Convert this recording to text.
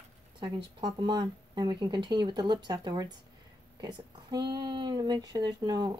So I can just plop them on and we can continue with the lips afterwards. Okay, so clean, make sure there's no